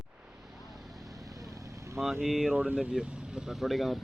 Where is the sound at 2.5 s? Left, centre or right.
Right.